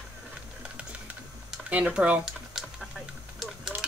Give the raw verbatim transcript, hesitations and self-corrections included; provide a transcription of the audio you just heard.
Ender pearl.